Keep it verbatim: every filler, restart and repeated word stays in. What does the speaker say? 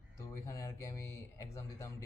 তো ওইখানে আর কি আমি এক্সাম দিতাম।